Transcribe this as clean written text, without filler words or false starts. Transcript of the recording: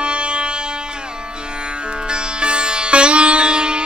(no speech)